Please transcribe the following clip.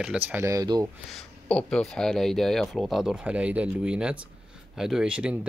بيرلات فحال هادو، اوبو فحال هيدايا، flotador فحال هيدا، اللوينات هادو 20.